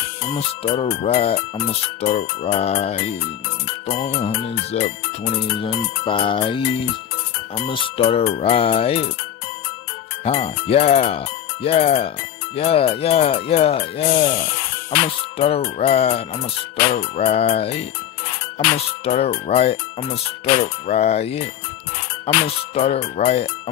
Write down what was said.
I'ma start a riot, I'ma start a riot. Throwing hundreds up, 20s and fives. I'ma start a riot. Huh, yeah, yeah, yeah, yeah, yeah, yeah. I'ma start a riot, I'ma start a riot. I'ma start a riot, I'ma start a riot. I'ma start a riot.